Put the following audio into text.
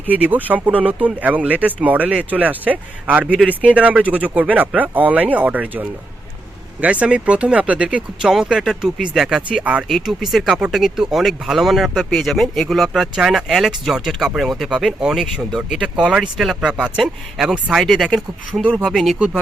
দেখিয়ে দিব। সম্পূর্ণ নতুন এবং লেটেস্ট মডেলে চলে আসছে। আর ভিডিওর স্ক্রিনে নাম্বারে যোগাযোগ করবেন আপনারা অনলাইনে অর্ডারের জন্য। গাইস, আমি প্রথমে আপনাদেরকে খুব চমৎকার একটা টু পিস দেখাচ্ছি। আর এই টু পিসের কাপড়টা কিন্তু অনেক ভালো মানের আপনারা পেয়ে যাবেন। এগুলো আপনারা China Alex georgette কাপড়ের মধ্যে পাবেন, অনেক সুন্দর। এটা কলার স্টাইল আপনারা পাচ্ছেন এবং সাইডে দেখেন খুব সুন্দরভাবে নিখুঁতভাবে।